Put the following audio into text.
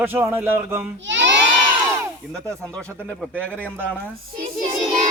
സന്തോഷമാണ് എല്ലാവർക്കും? ഇന്നത്തെ സന്തോഷത്തിന്റെ പ്രത്യേകത എന്താണ്?